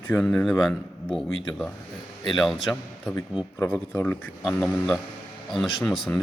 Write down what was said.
Yönlerini ben bu videoda ele alacağım. Tabii ki bu provokatörlük anlamında anlaşılmasın.